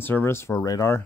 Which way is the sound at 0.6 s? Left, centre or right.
Left.